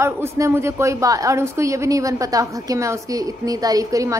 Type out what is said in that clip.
और उसने मुझे कोई बात, और उसको ये भी नहीं बन पता होगा कि मैं उसकी इतनी तारीफ़ करी।